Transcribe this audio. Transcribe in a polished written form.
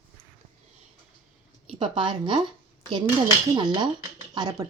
இப்போ பாருங்கள் எந்த அளவுக்கு நல்லா அரைப்பட்டு.